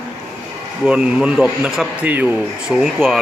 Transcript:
บนมณฑปนะครับที่อยู่สูงกว่า